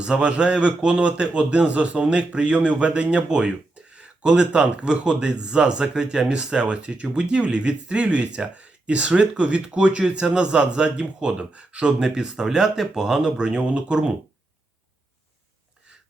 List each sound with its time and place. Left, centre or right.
0.0 s speech: right; by 13.2 s centre
13.2 s speech: right